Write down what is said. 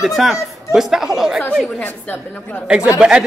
The time, but stop, hold on, right quick. So she wouldn't have to step in the puddle. Exactly. But at